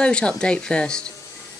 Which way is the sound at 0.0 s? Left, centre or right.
Centre.